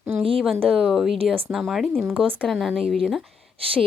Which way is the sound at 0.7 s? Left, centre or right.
Centre.